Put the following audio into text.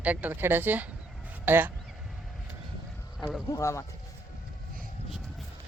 Tractor ખેડે છે અહીંયા આપણે ભૂંગળામાંથી.